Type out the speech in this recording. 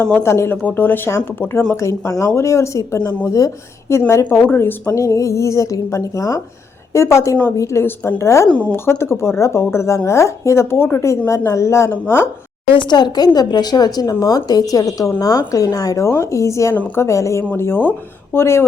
நம்ம தண்ணியில் போட்டு இல்லை ஷாம்பு போட்டு நம்ம க்ளீன் பண்ணலாம். ஒரே ஒரு சீப்புன்னும் போது இது மாதிரி பவுடர் யூஸ் பண்ணி நீங்கள் ஈஸியாக க்ளீன் பண்ணிக்கலாம். இது பார்த்திங்கன்னா வீட்டில் யூஸ் பண்ணுற நம்ம முகத்துக்கு போடுற பவுடர் தாங்க. இதை போட்டுட்டு இது மாதிரி நல்லா நம்ம வேஸ்ட்டாக இருக்க இந்த ப்ரெஷ்ஷை வச்சு நம்ம தேய்ச்சி எடுத்தோம்னா க்ளீன் ஆகிடும். ஈஸியாக நமக்கு வேலையே முடியும். ஒரே.